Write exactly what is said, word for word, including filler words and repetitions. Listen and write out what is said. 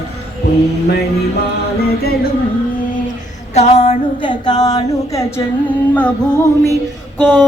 പൊന്മണിമാലകളും. കാണുക കാണുക ജന്മഭൂമി. കോ.